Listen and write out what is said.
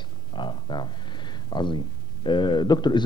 نعم. عظيم. دكتور.